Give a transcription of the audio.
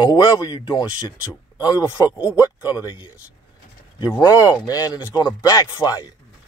Whoever you doing shit to. I don't give a fuck what color they is. You're wrong, man, and it's going to backfire.